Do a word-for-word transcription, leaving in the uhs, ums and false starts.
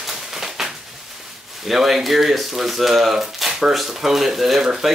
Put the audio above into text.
You know, Anguirus was the uh, first opponent that ever faced.